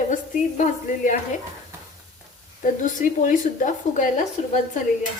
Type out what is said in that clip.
व्यवस्थित भाजलेली आहे. तर दुसरी पोळी सुद्धा फुगायला सुरुवात झालेली आहे.